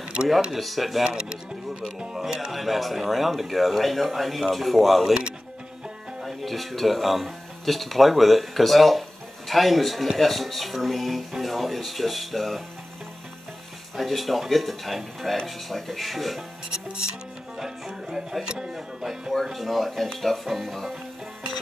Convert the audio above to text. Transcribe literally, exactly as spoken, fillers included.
We ought to just sit down and just do a little uh, Yeah, I know, I- messing around together. I know I need to uh, before I leave. I need to, just to um, just to play with it, because well, time is an essence for me. You know, it's just uh, I just don't get the time to practice like I should. I'm sure I, I can remember my chords and all that kind of stuff from uh,